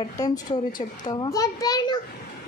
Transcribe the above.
Bed time story చెప్తావా? చెప్పాను.